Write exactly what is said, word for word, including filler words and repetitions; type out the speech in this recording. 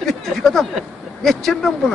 Küçücük adam. Ne edeceğim ben buna?